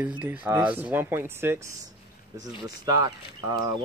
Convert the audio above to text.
Is this? It's 1.6. This is the stock.